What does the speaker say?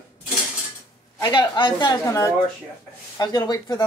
I thought I was gonna wash it. I was gonna wait for the.